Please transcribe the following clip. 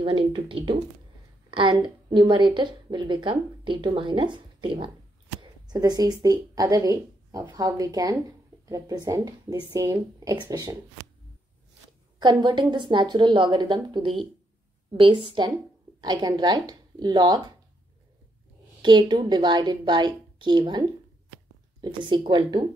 T1 into T2, and numerator will become T2 minus T1. So this is the other way of how we can represent the same expression. Converting this natural logarithm to the base 10, I can write log K2 divided by K1, which is equal to